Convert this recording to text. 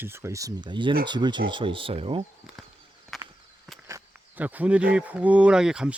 수가 있습니다. 이제는 집을 지을 수가 있어요. 자, 구느림이 포근하게.